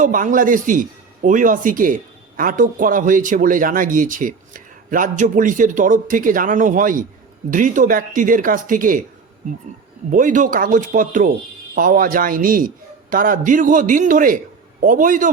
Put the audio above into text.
বাংলাদেশি অভিবাসীকে আটক করা হয়েছে বলে জানা গিয়েছে। রাজ্য পুলিশের তরফ থেকে জানানো হয়, ধৃত ব্যক্তিদের কাছ থেকে বৈধ কাগজপত্র পাওয়া যায়নি। তারা দীর্ঘদিন ধরে অবৈধ।